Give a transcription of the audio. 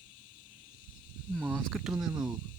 Mask ഇട്ടിരുന്നോ?